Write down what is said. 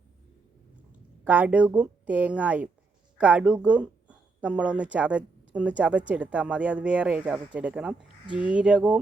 കടുകും തേങ്ങായും. കടുകും നമ്മളൊന്ന് ചതച്ചെടുത്താൽ മതി, അത് വേറെ ചതച്ചെടുക്കണം. ജീരകവും.